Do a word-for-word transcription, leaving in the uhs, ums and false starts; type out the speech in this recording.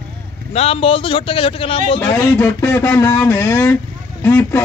नाम बोल दो झोटे का, झोटे का नाम बोल दो। भाई झोटे का नाम है दीपक।